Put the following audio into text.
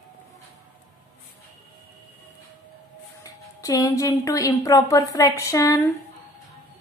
Change into improper fraction.